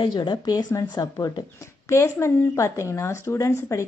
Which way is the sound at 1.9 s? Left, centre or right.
Left.